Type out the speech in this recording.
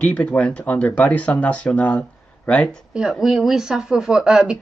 Deep it went under Barisan Nasional, right? Yeah, we suffer for.